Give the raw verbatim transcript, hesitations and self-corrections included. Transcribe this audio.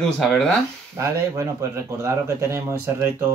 Medusa, ¿verdad? Vale, bueno, pues recordaros que tenemos ese reto.